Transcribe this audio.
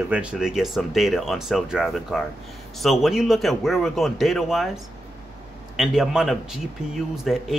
Eventually get some data on self-driving car. So when you look at where we're going data-wise and the amount of GPUs that